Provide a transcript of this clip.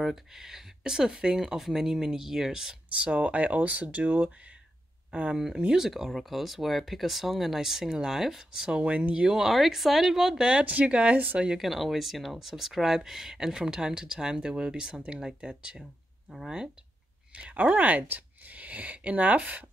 Work is a thing of many, many years. So I also do music oracles where I pick a song and I sing live. So when you are excited about that, you guys, so you can always, you know, subscribe. And from time to time, there will be something like that too. All right. All right. Enough.